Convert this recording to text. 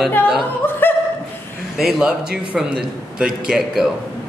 No. They loved you from the get-go.